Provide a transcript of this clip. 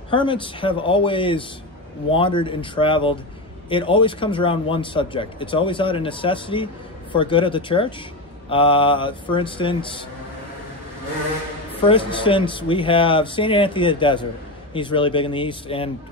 Hermits have always wandered and traveled. It always comes around one subject. It's always out of necessity for good of the church. For instance, we have St. Anthony of the Desert. He's really big in the East and